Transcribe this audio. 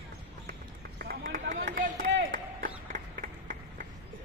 Come on, come on, JFC.